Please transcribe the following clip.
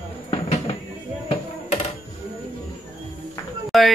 So